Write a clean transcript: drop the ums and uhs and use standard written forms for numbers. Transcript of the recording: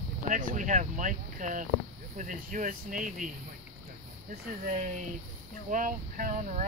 Next we have Mike with his U.S. Navy. This is a 12-pound.